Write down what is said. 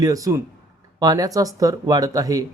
असून पाण्याचा स्तर वाढत आहे.